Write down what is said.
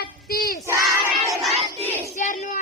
32। 4 32। 4 9।